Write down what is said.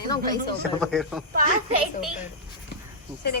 உன் கை சோப்பு. சரி.